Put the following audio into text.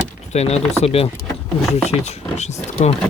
Tutaj na dół sobie wrzucić wszystko.